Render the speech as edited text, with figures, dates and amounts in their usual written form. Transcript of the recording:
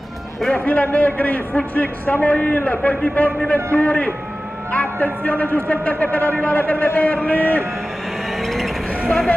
Prima fila Negri, Fucik, Samoil, poi Di Borni, Venturi. Attenzione, giusto il tempo per arrivare per vederli.